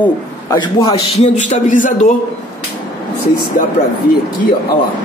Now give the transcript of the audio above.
As borrachinhas do estabilizador. Não sei se dá pra ver aqui, ó. Olha lá.